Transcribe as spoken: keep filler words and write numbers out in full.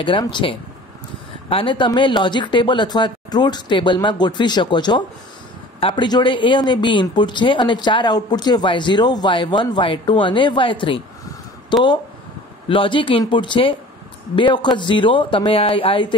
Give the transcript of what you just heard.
Diagram છે. આને તમે લોજિક ટેબલ અથવા ટ્રુથ ટેબલમાં ગોઠવી શકો છો. આપણી જોડે એ અને બી ઇનપુટ છે અને ચાર આઉટપુટ છે, Y zero, Y one, Y two અને વાય થ્રી. તો લોજિક ઇનપુટ છે બે વખત ઝીરો. તમે આ આ રીતે.